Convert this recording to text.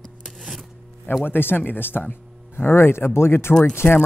at what they sent me this time. All right, obligatory camera.